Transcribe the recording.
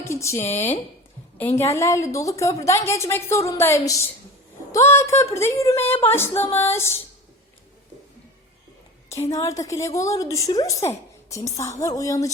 İçin engellerle dolu köprüden geçmek zorundaymış. Doğa köprüde yürümeye başlamış. Kenardaki legoları düşürürse timsahlar uyanacak.